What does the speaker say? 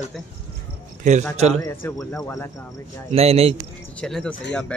फिर चलो। ऐसे बोलना वाला काम है क्या है? नहीं नहीं, चलें तो सही आप।